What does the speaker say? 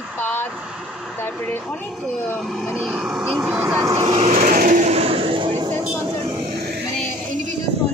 Path, তারপরে অনেক মানে এনজিওস আছে, সেলফ স্পন্সার, মানে ইন্ডিভিজুয়াল।